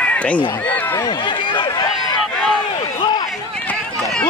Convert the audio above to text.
Damn. Damn.